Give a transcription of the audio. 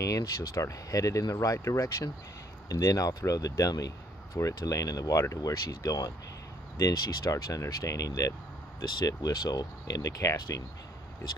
She'll start headed in the right direction, and then I'll throw the dummy for it to land in the water to where she's going. Then she starts understanding that the sit whistle and the casting is.